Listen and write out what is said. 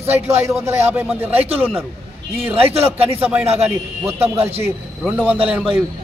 సైట్లో 550 మంది రైతులు ఉన్నారు. ఈ రైతులకు కనీసమైనా కానీ మొత్తం కలిసి 280.